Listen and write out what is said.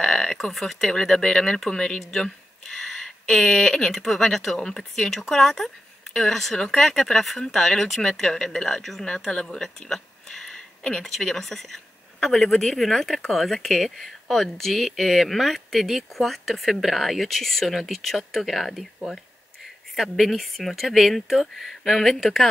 È confortevole da bere nel pomeriggio. E niente, poi ho mangiato un pezzettino di cioccolata e ora sono carica per affrontare le ultime 3 ore della giornata lavorativa. E niente, ci vediamo stasera. Ah, volevo dirvi un'altra cosa, che oggi, martedì 4 febbraio, ci sono 18 gradi fuori. Sta benissimo, c'è vento, ma è un vento caldo.